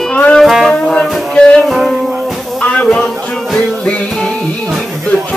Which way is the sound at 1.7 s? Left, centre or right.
Centre.